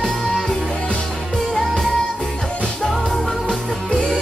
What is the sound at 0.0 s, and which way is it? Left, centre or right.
Music, centre.